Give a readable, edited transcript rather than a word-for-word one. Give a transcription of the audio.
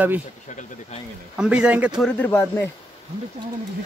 अभी शक्ल पे दिखाएंगे नहीं। हम भी जाएंगे थोड़ी देर बाद में। हम भी।